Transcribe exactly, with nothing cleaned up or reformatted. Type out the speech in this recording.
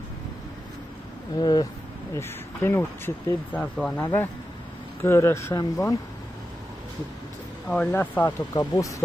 Ö, és Finucci Pizzázó a neve, Körösön van. Itt, ahogy leszálltok a buszról,